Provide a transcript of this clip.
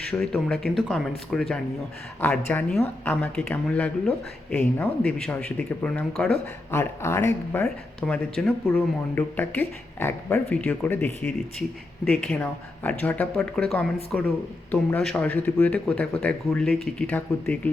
অবশ্যই তোমরা কিন্তু কমেন্টস করে জানিও, আর জানিও আমাকে কেমন লাগলো। এই নাও, দেবী সরস্বতীকে প্রণাম করো। আর আর একবার তোমাদের জন্য পুরো মণ্ডপটাকে একবার ভিডিও করে দেখিয়ে দিচ্ছি, দেখে নাও। আর ঝটাপট করে কমেন্টস করো তোমরাও সরস্বতী পুজোতে কোথায় কোথায় ঘুরলে, কী কী ঠাকুর দেখলে।